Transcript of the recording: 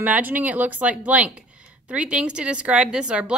Imagining it looks like blank. Three things to describe this are blank.